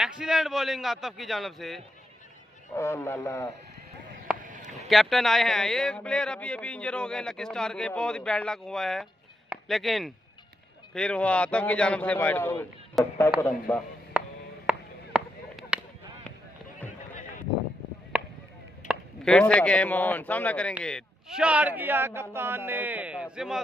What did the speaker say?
Excellent bowling Atif की जानिब से। कैप्टन आए हैं, एक प्लेयर अभी अभी इंजर हो गए लकी स्टार के, बहुत ही बैड लक हुआ है, लेकिन फिर हुआ आतफ की जानिब से वाइड बॉल। फिर से गेम ऑन, सामना करेंगे। शॉट किया कप्तान ने।